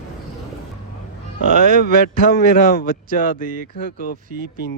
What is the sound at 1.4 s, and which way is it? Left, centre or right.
Speech, right.